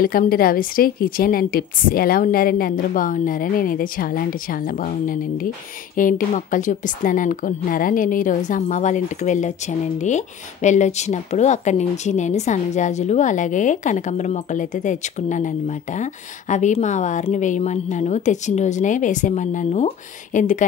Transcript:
Welcome to Ravisri kitchen and tips. ఎలా ఉన్నారండి? అందరూ బాగున్నారా? నేనైతే చాలా అంటే చాలా బాగున్నానండి. ఏంటి మొక్కలు చూపిస్తున్నాను అనుకుంటున్నారా? నేను ఈరోజు అమ్మ వాళ్ళ ఇంటికి వెళ్ళొచ్చానండి. వెళ్ళొచ్చినప్పుడు అక్కడి నుంచి నేను సన్నజాజులు అలాగే కనకాంబరం మొక్కలు అయితే తెచ్చుకున్నాను అనమాట. అవి మా వారిని వేయమంటున్నాను, తెచ్చిన రోజునే వేసేయమన్నాను. ఎందుకంటే